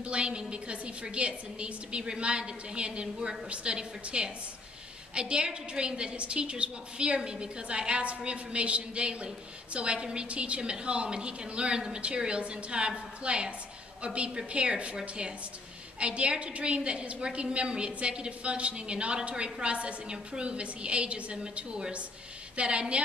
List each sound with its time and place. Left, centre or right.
0.0 s a woman's voice: right